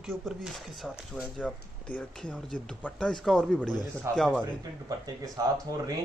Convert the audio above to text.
के ऊपर भी इसके साथ जो है जो आप दे रखे हैं, और ये दुपट्टा इसका और भी बढ़िया है सर, क्या बात है। प्रिंटेड दुपट्टे के साथ और रेंज।